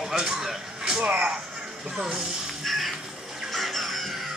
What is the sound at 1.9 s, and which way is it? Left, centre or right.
Speech, centre.